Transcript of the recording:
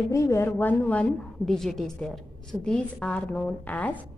Everywhere 1 1 digit is there. So these are known as